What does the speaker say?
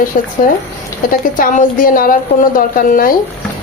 এসেছে। এটাকে চামচ দিয়ে নাড়ার কোনো দরকার নাই।